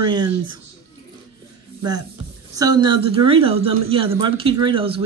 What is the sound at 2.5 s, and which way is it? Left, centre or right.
Speech, centre.